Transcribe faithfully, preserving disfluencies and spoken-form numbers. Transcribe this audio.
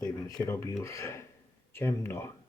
Więc się robi już ciemno.